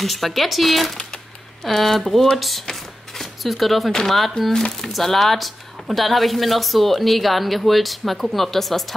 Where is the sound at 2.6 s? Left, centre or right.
Centre.